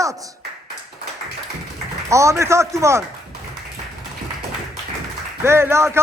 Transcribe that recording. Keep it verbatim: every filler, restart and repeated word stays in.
Ahmet Akduman ve Lakap.